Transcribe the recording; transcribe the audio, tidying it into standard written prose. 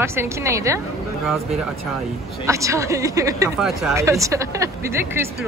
Seninki neydi? Raspberry açai. Açai. Kafa açai. Bir de crispy.